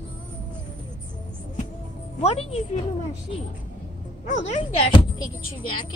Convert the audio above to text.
What did you do to my seat? Oh, there's Dash's Pikachu jacket.